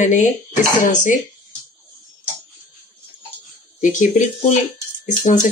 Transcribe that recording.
मैंने इस तरह से देखिए बिल्कुल इस तरह से।